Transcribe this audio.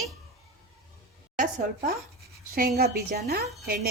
ಸ್ವಲ್ಪ ಶೇಂಗಾ ಬೀಜನ ಎಣ್ಣೆ.